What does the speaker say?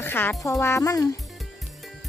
ขาดเพราะว่ามัน